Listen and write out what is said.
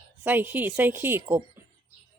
ใส่ขี้ ใส่ขี้กบ